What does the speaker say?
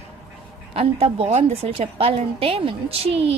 అంత బాగుంది అసలు చెప్పాలంటే మంచి.